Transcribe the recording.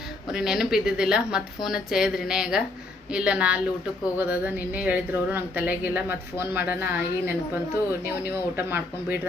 ಅವ್ರಿಗೆ ನೆನಪಿದ್ದಿದ್ದಿಲ್ಲ. ಮತ್ತು ಫೋನ್ ಹಚ್ಚಿ ಹೇಳಿದ್ರಿನೇ ಈಗ, ಇಲ್ಲ ನಾ ಅಲ್ಲಿ ಊಟಕ್ಕೆ ಹೋಗೋದದ ನಿನ್ನೆ ಹೇಳಿದ್ರು ಅವರು, ನಂಗೆ ತಲೆಗಿಲ್ಲ. ಮತ್ತು ಫೋನ್ ಮಾಡೋಣ ಈಗ ನೆನಪಂತೂ, ನೀವು ನೀವು ಊಟ ಮಾಡ್ಕೊಂಬಿಡ್ರಿ.